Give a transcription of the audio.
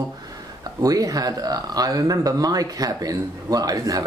We had, I remember my cabin, well, I didn't have